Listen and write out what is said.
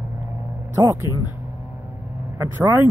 Talking and trying.